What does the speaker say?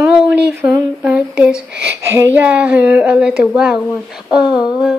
Only from like this. Hey, I heard I let the wild one. Oh.